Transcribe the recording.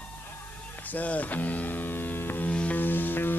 Sì.